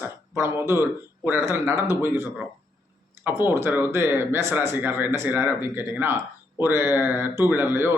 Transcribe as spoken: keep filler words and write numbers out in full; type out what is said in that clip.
இப்போ நம்ம வந்து ஒரு ஒரு இடத்துல நடந்து போய்கிட்டு இருக்கிறோம். அப்போது ஒருத்தர் வந்து மேசராசிக்காரர் என்ன செய்கிறாரு அப்படின்னு கேட்டிங்கன்னா, ஒரு டூ வீலர்லேயோ.